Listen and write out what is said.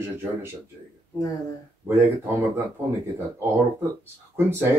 Joylashadi joyiga. Boyagi tomirdan полный ketadi. Og'riqni kun sayin.